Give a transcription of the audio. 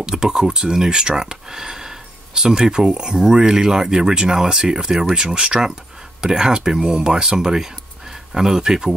The buckle to the new strap. Some people really like the originality of the original strap, but it has been worn by somebody, and other people